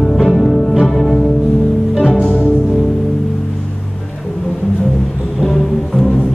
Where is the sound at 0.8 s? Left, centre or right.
Centre.